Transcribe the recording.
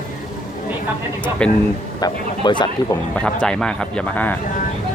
เป็นแบบบริษัทที่ผมประทับใจมากครับยามาฮ่า